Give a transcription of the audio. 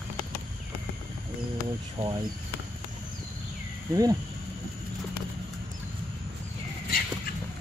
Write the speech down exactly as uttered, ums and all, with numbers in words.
អូយឆយនេះណា។